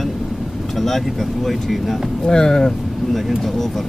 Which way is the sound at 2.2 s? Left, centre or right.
Centre.